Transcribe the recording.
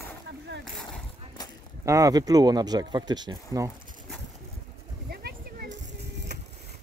A, wypluło na brzeg, faktycznie. No. Zobaczcie, maluchy.